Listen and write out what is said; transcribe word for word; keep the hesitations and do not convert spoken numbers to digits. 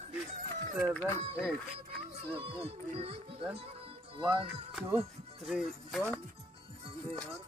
Seven, eight, seven, eight, then one, two, three, four, three, four.